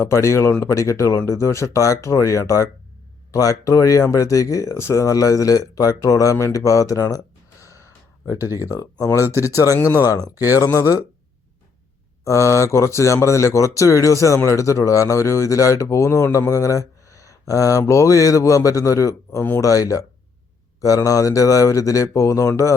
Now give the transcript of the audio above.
പടികളുണ്ട്, പടിക്കെട്ടുകളുണ്ട്. ഇത് പക്ഷേ ട്രാക്ടർ വഴിയാണ്. ട്രാക്ടർ വഴിയാകുമ്പോഴത്തേക്ക് നല്ല ഇതിൽ ട്രാക്ടർ ഓടാൻ വേണ്ടി പാകത്തിനാണ് ഇട്ടിരിക്കുന്നത്. നമ്മളിത് തിരിച്ചിറങ്ങുന്നതാണ്. കയറുന്നത് കുറച്ച്, ഞാൻ പറഞ്ഞില്ലേ, കുറച്ച് വീഡിയോസേ നമ്മൾ എടുത്തിട്ടുള്ളൂ. കാരണം ഒരു ഇതിലായിട്ട് പോകുന്നതുകൊണ്ട് നമുക്കങ്ങനെ ബ്ലോഗ് ചെയ്ത് പോകാൻ പറ്റുന്നൊരു മൂഡായില്ല. കാരണം അതിന്റേതായ ഒരു ഇതിൽ പോകുന്നതുകൊണ്ട്.